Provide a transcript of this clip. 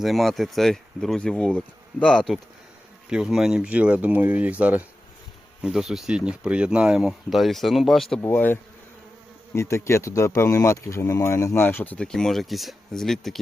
Займати цей, друзі, вулик. Да, тут півжмені бджіл, я думаю, їх зараз до сусідніх приєднаємо. Да, і все. Ну, бачите, буває і таке, тут певної матки вже немає. Не знаю, що це таке, може, якийсь зліт такий.